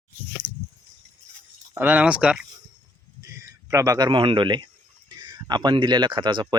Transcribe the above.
दादा नमस्कार, प्रभाकर मोहन डोले. आपण दिलेल्या खताचा.